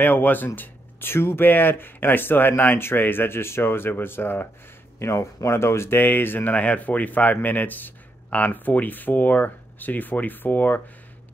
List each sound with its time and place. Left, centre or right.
0.0 s speech: left
4.9 s speech: left